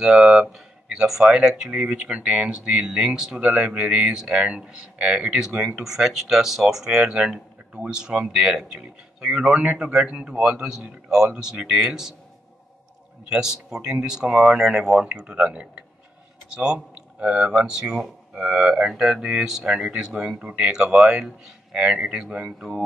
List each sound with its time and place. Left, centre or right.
0.0 s speech: centre
13.2 s speech: centre